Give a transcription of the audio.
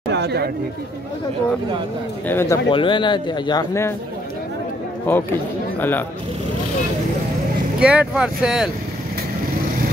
ایویں تو بولوے نا تے آخنے۔ اوکے جی، اللہ۔ Cat for sale.